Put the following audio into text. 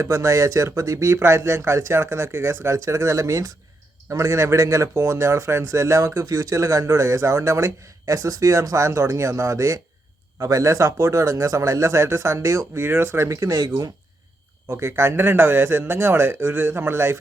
ഇപ്പം എന്താ ചെയ്യുക, ചെറുപ്പത്തിൽ ഇപ്പോൾ ഈ പ്രായത്തിൽ ഞാൻ കളിച്ച് നടക്കുന്നതൊക്കെ ഗൈസ്, കളിച്ച് നടക്കുന്നതല്ല മീൻസ് നമ്മളിങ്ങനെ എവിടെയെങ്കിലും പോകുന്ന നമ്മുടെ ഫ്രണ്ട്സ് എല്ലാം നമുക്ക് ഫ്യൂച്ചറിൽ കണ്ടുകൂടെ ഗൈസ്. അതുകൊണ്ട് നമ്മൾ SSV പറഞ്ഞ സാധനം തുടങ്ങി ഒന്നാമത്. അപ്പോൾ എല്ലാ സപ്പോർട്ട് തുടങ്ങുക. നമ്മളെല്ലാ Saturday Sunday video ശ്രമിക്കുന്നതായിരിക്കും. Okay, കണ്ടിട്ടുണ്ടാവില്ല guys. എന്തെങ്കിലും നമ്മളെ ഒരു നമ്മുടെ ലൈഫിൽ.